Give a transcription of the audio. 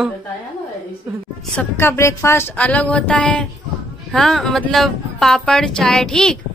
सबका ब्रेकफास्ट अलग होता है। हाँ मतलब पापड़ चाय, ठीक।